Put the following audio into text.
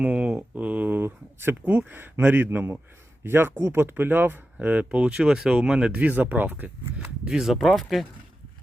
Цепку на рідному я куб отпиляв, получилося у мене дві заправки. Дві заправки.